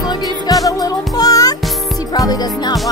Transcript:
Look, he's got a little box. He probably does not want.